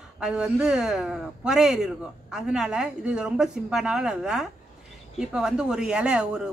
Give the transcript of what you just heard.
அது வந்து புறையேறி இருக்கும். அதனால இது ரொம்ப சிம்பிளானது தான். இப்போ வந்து ஒரு இலை, ஒரு